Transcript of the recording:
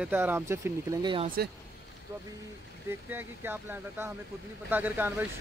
लेते हैं आराम से, फिर निकलेंगे यहाँ से। तो अभी देखते हैं कि क्या प्लान रहता है, हमें खुद नहीं पता। अगर कानवाई।